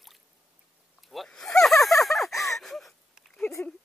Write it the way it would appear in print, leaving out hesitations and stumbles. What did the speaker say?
What? You didn't.